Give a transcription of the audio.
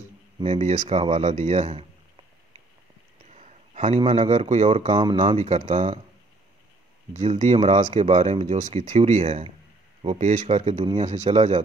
में भी इसका हवाला दिया है। हनीमन अगर कोई और काम ना भी करता, जिल्दी अमराज के बारे में जो उसकी थ्योरी है वो पेश करके दुनिया से चला जाता।